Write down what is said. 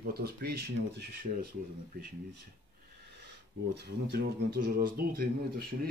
Гепатоз печени, вот ощущается, вот она печень, видите. Вот, внутренние органы тоже раздуты, мы это все